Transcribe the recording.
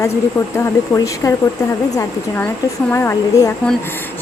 ঝাড়াঝুড়ি করতে হবে, পরিষ্কার করতে হবে, যার পিছনে অনেকটা সময় অলরেডি এখন।